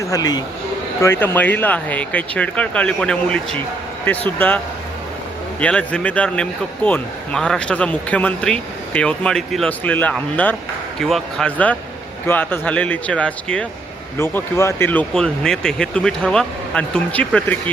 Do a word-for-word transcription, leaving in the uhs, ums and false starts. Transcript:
झाली किंवा इथं महिला आहे, काही छेडछाड काढली कोण्या मुलीची, ते सुद्धा याला जिम्मेदार नेमकं कोण? महाराष्ट्राचा मुख्यमंत्री, ते यवतमाळ येथील असलेला आमदार किंवा खासदार किंवा आता झालेले राजकीय लोक किंवा ते लोकल नेते, हे तुम्ही ठरवा आणि तुमची प्रतिक्रिया.